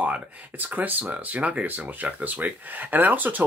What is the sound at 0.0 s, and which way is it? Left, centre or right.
Speech, right.